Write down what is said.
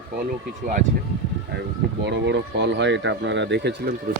ফলও কিছু আছে, খুব বড় বড় ফল হয়, এটা আপনারা দেখেছিলেন। প্রচুর।